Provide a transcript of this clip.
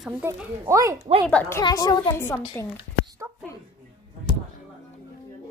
Something. Wait, wait, but can I show them something? Stop it.